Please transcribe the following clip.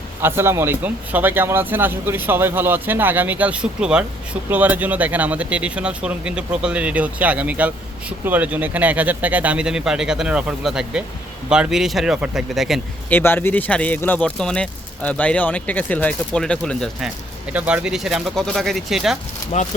আসসালামু আলাইকুম, সবাই কেমন আছেন? আশা করি সবাই ভালো আছেন। আগামীকাল শুক্রবার, শুক্রবারের জন্য দেখেন আমাদের ট্রেডিশনাল শোরুম কিন্তু প্রপারলি রেডি হচ্ছে। আগামীকাল শুক্রবারের জন্য এখানে 1000 টাকায় দামি দামি পার্টি কাতানের অফারগুলো থাকবে, বারবেরি শাড়ির অফার থাকবে। দেখেন এই বারবেরি শাড়ি এগুলো বর্তমানে বাইরে অনেক টাকা সেল হয়। একটা পলিটা খুলেন জাস্ট। হ্যাঁ, এটা বারবেরি শাড়ি আমরা কত টাকায় দিচ্ছি? এটা মাত্র।